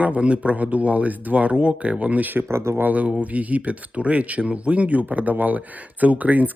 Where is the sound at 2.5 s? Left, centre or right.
Right.